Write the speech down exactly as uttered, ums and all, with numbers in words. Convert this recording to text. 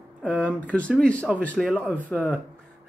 Um, because there is obviously a lot of uh,